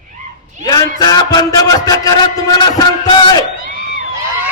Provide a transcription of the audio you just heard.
यांचा बंदोबस्त करा, तुम्हाला सांगतोय.